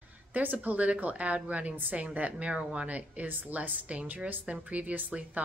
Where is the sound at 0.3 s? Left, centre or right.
Right.